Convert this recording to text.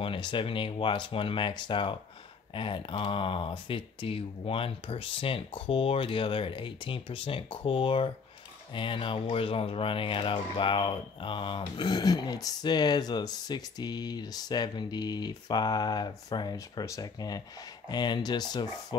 One at 78 watts, one maxed out at 51% core, the other at 18% core. And Warzone's running at about, it says a 60 to 75 frames per second. And just